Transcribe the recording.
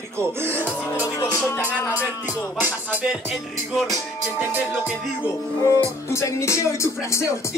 Así te lo digo yo, te agarra vértigo. Vas a saber el rigor y entender lo que digo. Tu tecniqueo y tu fraseo.